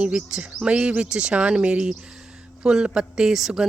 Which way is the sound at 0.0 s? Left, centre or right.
Centre.